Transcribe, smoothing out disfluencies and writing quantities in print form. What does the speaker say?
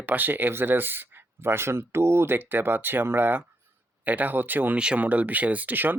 পাশে FZS version 2 দেখতে পাচ্ছি আমরা। এটা হচ্ছে 1900 মডেল, 20-এর স্টেশন।